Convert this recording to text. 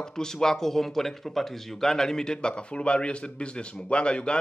Kutuusibwako Home Connect Properties Uganda Limited, bakafulu ba real estate business mu ggwanga Uganda.